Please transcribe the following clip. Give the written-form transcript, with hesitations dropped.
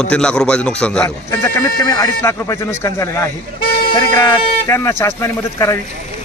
2-3 लाख रुपयाचं नुकसान झालं. त्यांचं कमीत कमी 2.5 लाख रुपयाचं नुकसान झालेलं आहे. तरी त्यांना शासनाने मदत करावी.